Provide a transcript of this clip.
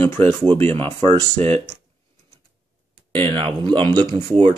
Impressed for it being my first set. And I'm looking forward.